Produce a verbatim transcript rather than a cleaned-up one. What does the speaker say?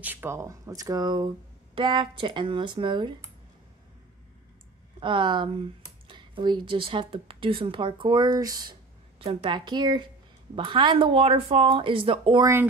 Ball. Let's go back to endless mode. Um, we just have to do some parkours. Jump back here. Behind the waterfall is the orange.